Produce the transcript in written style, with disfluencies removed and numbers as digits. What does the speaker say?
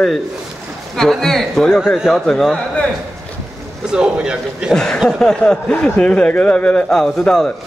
以左右可以调整哦。这时候我们两个变。你们两个那边的啊，我知道了。